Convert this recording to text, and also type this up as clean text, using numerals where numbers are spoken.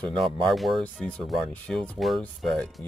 These are not my words. These are Ronnie Shields' words that, you